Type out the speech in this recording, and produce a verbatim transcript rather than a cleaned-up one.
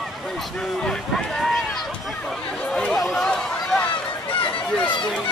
Play Sweeney. Yeah, Sweeney.